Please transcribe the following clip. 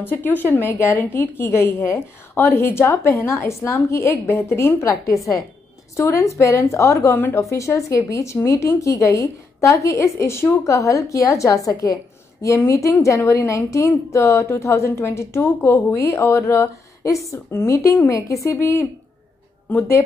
Constitution में guaranteed की गई है और हिजाब पहनना इस्लाम की एक बेहतरीन प्रैक्टिस है। स्टूडेंट्स, पेरेंट्स और गवर्नमेंट ऑफिशियल्स के बीच मीटिंग की गई ताकि इस इश्यू का हल किया जा सके। ये मीटिंग जनवरी 19, 2022 को हुई और इस मीटिंग में किसी भी मुद्दे।